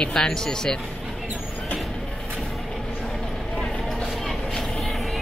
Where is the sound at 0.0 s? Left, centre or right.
Centre.